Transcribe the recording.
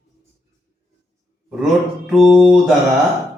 Root two দ্বারা।